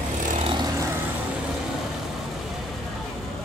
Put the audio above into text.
(no speech)